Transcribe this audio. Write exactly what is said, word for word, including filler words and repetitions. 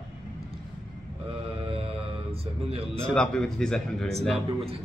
آه، زعما لا. سيدي ربي ود الفيزا الحمد لله. سيدي ربي.